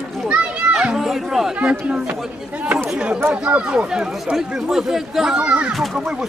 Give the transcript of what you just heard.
Мужчина, дайте вопрос мне задать. Без вас, вы думали, только мы.